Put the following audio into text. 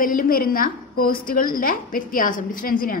ലെവലിലും വരുന്ന കോസ്റ്റുകളുടെ വ്യത്യാസം, ഡിഫറൻസിനാണ്.